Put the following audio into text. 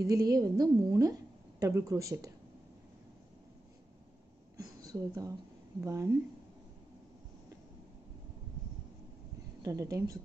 இதுலேயே வந்து 3 double crochet. So இதான் 1, 2 டைம்.